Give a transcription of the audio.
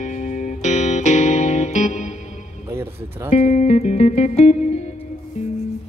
غير فلتراتها.